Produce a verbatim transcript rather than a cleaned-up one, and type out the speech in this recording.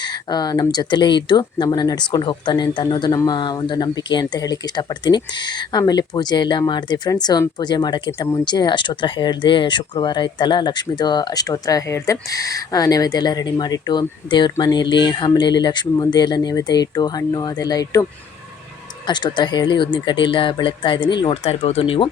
ನಮ್ಮ ಜೊತೆಲೇ ಇದ್ದು ನಮ್ಮನ್ನು ನಡೆಸ್ಕೊಂಡು ಹೋಗ್ತಾನೆ ಅಂತ ಅನ್ನೋದು ನಮ್ಮ ಒಂದು ನಂಬಿಕೆ ಅಂತ ಹೇಳಿಕ್ಕೆ ಇಷ್ಟಪಡ್ತೀನಿ. ಆಮೇಲೆ ಪೂಜೆ ಎಲ್ಲ ಮಾಡಿದೆ ಫ್ರೆಂಡ್ಸ್. ಪೂಜೆ ಮಾಡೋಕ್ಕಿಂತ ಮುಂಚೆ ಅಷ್ಟೋತ್ತರ ಹೇಳಿದೆ. ಶುಕ್ರವಾರ ಇತ್ತಲ್ಲ, ಲಕ್ಷ್ಮೀದು ಅಷ್ಟೋತ್ತರ ಹೇಳಿದೆ. ನೈವೇದ್ಯ ಎಲ್ಲ ರೆಡಿ ಮಾಡಿಟ್ಟು ದೇವ್ರ ಮನೆಯಲ್ಲಿ, ಆಮೇಲೆ ಇಲ್ಲಿ ಲಕ್ಷ್ಮಿ ಮುಂದೆ ಎಲ್ಲ ನೈವೇದ್ಯ ಇಟ್ಟು, ಹಣ್ಣು ಅದೆಲ್ಲ ಇಟ್ಟು ಅಷ್ಟೋತ್ತರ ಹೇಳಿ ಊದಿನ ಕಡ್ಡಿ ಎಲ್ಲ ಬೆಳಗ್ತಾ ಇದ್ದೀನಿ. ಇಲ್ಲಿ ನೋಡ್ತಾ ಇರ್ಬೋದು ನೀವು.